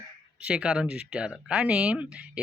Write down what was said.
శ్రీకారం చుట్టారు. కానీ.